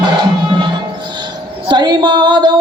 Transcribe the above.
தை மாதம்.